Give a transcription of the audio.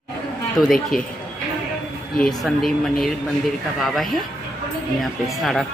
तो देखिए ये संदीप मंदिर का बाबा है, यहाँ पे सारा।